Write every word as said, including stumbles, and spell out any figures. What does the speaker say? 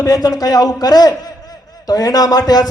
બે જણ કઈ આવું કરે તો એના માટે.